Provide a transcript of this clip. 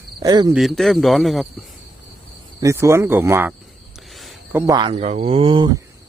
เต็มดินเต็มดอนเลยครับ ในสวนก็หมาก ก็บ้านก็โอ้ย